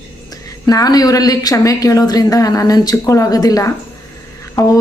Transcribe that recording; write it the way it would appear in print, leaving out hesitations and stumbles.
ನಾನು ಇವರಲ್ಲಿ ಕ್ಷಮೆ ಕೇಳೋದ್ರಿಂದ ನಾನೇನು ಚಿಕ್ಕೋಳಾಗೋದಿಲ್ಲ.